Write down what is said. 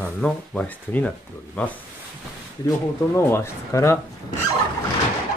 の和室になっております。両方との和室から。